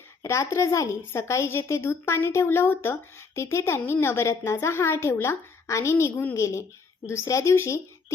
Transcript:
रात्र झाली. सकाळी जेथे दूध पाणी ठेवलं होतं तिथे त्यांनी नवरत्नाचा हार ठेवला आणि निघून गेले. दुसऱ्या दिवशी.